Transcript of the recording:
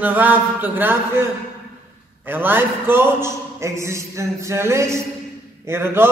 На оваа фотографија е лајф коуч, егзистенцијалист и.